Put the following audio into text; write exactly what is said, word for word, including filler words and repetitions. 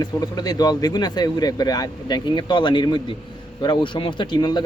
ছোটো ছোটো যে দল দেখুন আছে ওর একবারে র্যাঙ্কিংয়ের তলানির মধ্যে, তোরা ওই সমস্ত টিমের লগে।